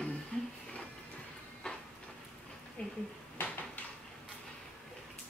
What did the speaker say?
Thank you.